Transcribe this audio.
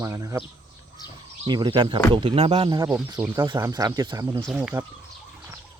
มานะครับ มีบริการขับส่งถึงหน้าบ้านนะครับผม 0933731126 ครับ